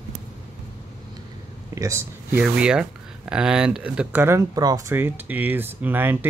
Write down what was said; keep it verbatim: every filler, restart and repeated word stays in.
Yes, here we are, and the current profit is ninety.